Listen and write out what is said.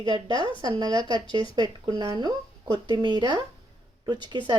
గడ్డ సన్నగా కట్ చేసి పెట్టుకున్నాను. కొత్తిమీర, రుచికి.